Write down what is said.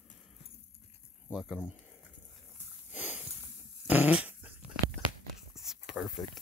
Look at them. It's perfect.